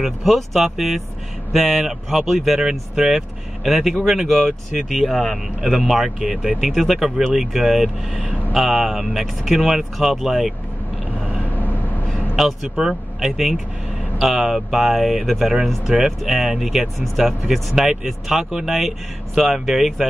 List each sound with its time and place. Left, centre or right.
0.0 s speech: centre
11.5 s vehicle: left
12.4 s speech: centre